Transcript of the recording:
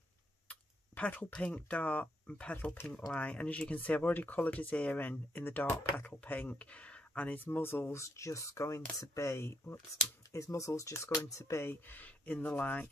Petal pink dark and petal pink light. And as you can see, I've already coloured his ear in the dark petal pink, and his muzzle's just going to be, whoops, his muzzle's just going to be in the light.